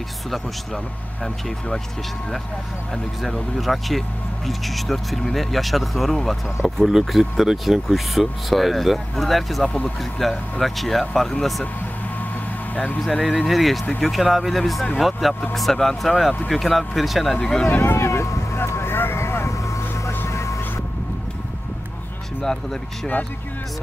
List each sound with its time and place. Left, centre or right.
3.2 s speech: centre
12.7 s speech: left
13.0 s speech: centre
17.4 s speech: centre
17.6 s a sound: left
20.2 s vehicle: left